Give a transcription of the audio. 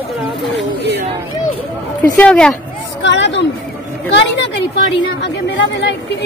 फिर से हो गया। काला तुम काली ना करी पहाड़ी ना आगे मेरा वेला।